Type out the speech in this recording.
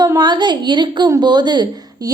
இருக்கும்போது.